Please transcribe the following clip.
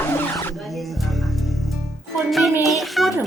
ไม่อยากอยู่ด้วยที่สุดแล้วค่ะ คุณมิมิพูดถึง